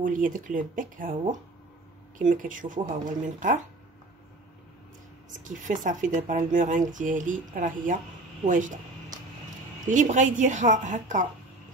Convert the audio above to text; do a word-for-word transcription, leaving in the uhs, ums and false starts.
ليا داك le bec، ها هو كما كتشوفوا، ها هو المنقار. Ce qui fait صافي، دابا المورانغ ديالي راه هي واجدة. اللي بغى يديرها هكا.